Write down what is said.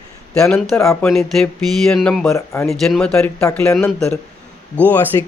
त्यानंतर आपण इथे PEN number आणि जन्मतारीख टाकल्यानंतर गो असे.